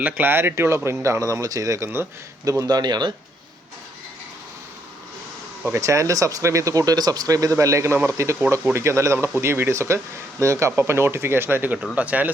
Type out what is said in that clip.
നല്ല ക്ലാരിറ്റിയുള്ള പ്രിന്റാണ് നമ്മൾ ചെയ്തേക്കുന്നത്. ഇത് മുന്താണിയാണ്. Okay, channel subscribe ചെയ്ത് കൂട്ടുകാർ സബ്സ്ക്രൈബ് ചെയ്ത് ബെല്ലൈക്കൺ അമർത്തിയിട്ട് കൂടെ കൂടിക്കുക. എന്നാലേ നമ്മുടെ പുതിയ വീഡിയോസൊക്കെ നിങ്ങൾക്ക് അപ്പം നോട്ടിഫിക്കേഷനായിട്ട് കിട്ടുള്ളൂ കേട്ടോ. ചാനൽ.